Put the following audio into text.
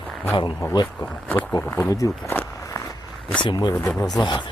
Гарного, легкого, легкого понеділка. Усім миру, добра, злагоди.